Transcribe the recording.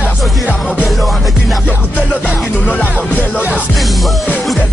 Όχι μοντέλο, αν δεν γίνει αυτό που θέλω θα γίνουν όλα μπορντέλο. Το στυλ μου.